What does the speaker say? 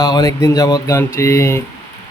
অনেকদিন যাবৎ গানটি।